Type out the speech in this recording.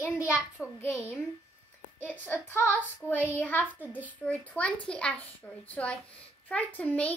In the actual game, it's a task where you have to destroy 20 asteroids. So I tried to make